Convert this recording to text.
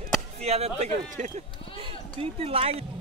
চেয়ারের থেকে উঠে। তুই।